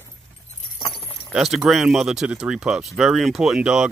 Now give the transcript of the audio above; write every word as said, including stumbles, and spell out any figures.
That's the grandmother to the three pups. Very important dog.